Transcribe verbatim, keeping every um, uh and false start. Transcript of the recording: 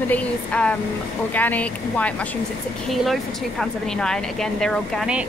These um, organic white mushrooms, it's a kilo for two pounds seventy-nine. Again, they're organic.